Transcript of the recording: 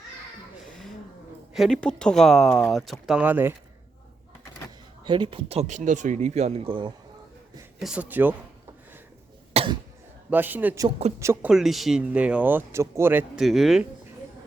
해리포터가 적당하네. 해리포터 킨더조이 리뷰하는 거 했었죠. 맛있는 초콜릿이 있네요. 초콜릿들.